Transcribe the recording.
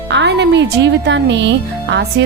ఆయన మీ జీవితాన్ని.